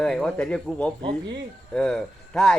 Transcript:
อแต่เรียกกูหมอผี หมอผี เออถ้า